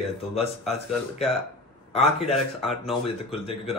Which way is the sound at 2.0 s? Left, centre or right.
Left.